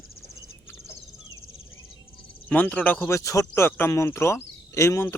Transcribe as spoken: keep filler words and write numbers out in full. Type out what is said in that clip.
মন্ত্রটা খুবই ছোট্ট একটা মন্ত্র। এই মন্ত্র।